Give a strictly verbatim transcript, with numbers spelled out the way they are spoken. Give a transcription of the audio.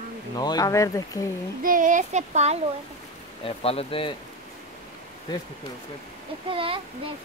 No, a ver, ¿de qué? De ese palo. Ese. El palo es de... De este, pero qué. Este de, de.